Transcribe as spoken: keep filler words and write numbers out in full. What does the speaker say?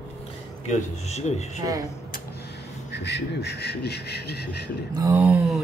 কি হয়েছে? সুশি খাবি? সুশি হ্যাঁ। Sushi sushi sushi sushi.